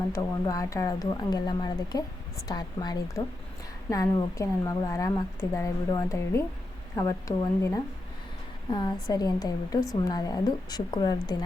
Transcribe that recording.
ತೊಗೊಂಡು ಆಟ ಆಡೋದು ಹಂಗೆಲ್ಲ ಮಾಡೋದಕ್ಕೆ ಸ್ಟಾರ್ಟ್ ಮಾಡಿದ್ಲು. ನಾನು ಓಕೆ, ನನ್ನ ಮಗಳು ಆರಾಮಾಗ್ತಿದ್ದಾಳೆ ಬಿಡು ಅಂತ ಹೇಳಿ ಅವತ್ತು ಒಂದಿನ ಸರಿ ಅಂತ ಹೇಳ್ಬಿಟ್ಟು ಸುಮ್ಮನಾದೆ. ಅದು ಶುಕ್ರವಾರ ದಿನ.